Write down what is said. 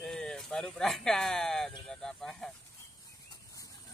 Baru berangkat, sudah dapat.